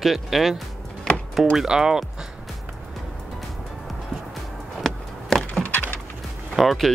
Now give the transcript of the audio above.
Okay, and pull it out. Okay,